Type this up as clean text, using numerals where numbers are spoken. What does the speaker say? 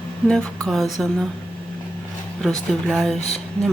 Не вказано. Роздивляюсь.